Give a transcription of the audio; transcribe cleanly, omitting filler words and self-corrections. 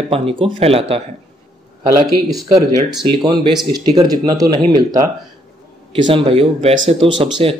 पानी को फैलाता है। हालांकि इसका result silicon based sticker जितना तो नहीं मिलता। किसान भाइयों, वैसे तो सबसे